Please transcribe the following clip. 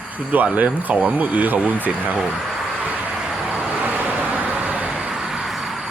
สุดยอดเลยมันเขากับมืออือเขาวุ้นเส้นครับผม